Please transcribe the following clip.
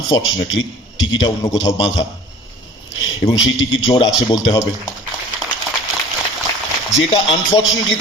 Unfortunately টিকিটা অন্য কোথাও বাঁধা, এবং সেই টিকিট জোর আছে বলতে হবে, যেটা আনফর্চুনেটলি।